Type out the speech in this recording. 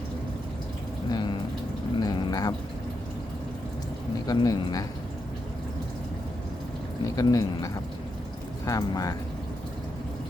1 1นะครับ นี่ก็1นะ นี่ก็1นะครับ ข้ามมา